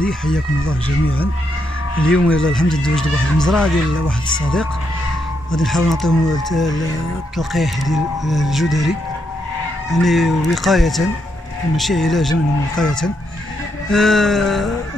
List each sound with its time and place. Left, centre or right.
0.0 s speech: centre
0.8 s speech: left
2.1 s speech: centre
5.5 s speech: centre
9.9 s speech: centre